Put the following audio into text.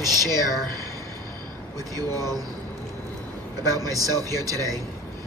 Share with you all about myself here today.